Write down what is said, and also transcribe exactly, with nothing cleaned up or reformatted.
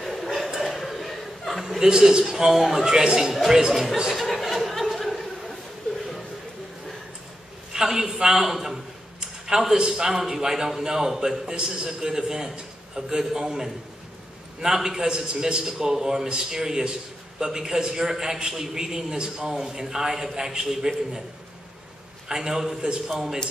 This is poem addressing prisoners. How you found them, how this found you, I don't know, but this is a good event, a good omen. Not because it's mystical or mysterious, but because you're actually reading this poem and I have actually written it. I know that this poem is